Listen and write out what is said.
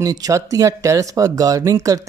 अपनी छत या टेरेस पर गार्डनिंग करते।